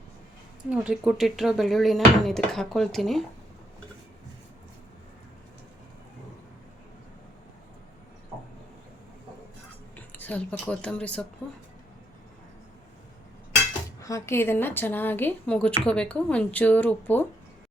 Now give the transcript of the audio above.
ನೋಡಿರಿ, ಕುಟ್ಟಿಟ್ಟಿರೋ ಬೆಳ್ಳುಳ್ಳಿನ ನಾನು ಇದಕ್ಕೆ ಹಾಕ್ಕೊಳ್ತೀನಿ. ಸ್ವಲ್ಪ ಕೊತ್ತಂಬರಿ ಸೊಪ್ಪು ಹಾಕಿ ಇದನ್ನು ಚೆನ್ನಾಗಿ ಮುಗುಚ್ಕೋಬೇಕು. ಒಂಚೂರು ಉಪ್ಪು.